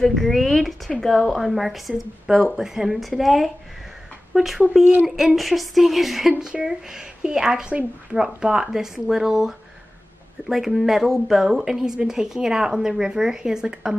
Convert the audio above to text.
Agreed to go on Marcus's boat with him today, which will be an interesting adventure. He actually bought this little like metal boat and he's been taking it out on the river. He has like a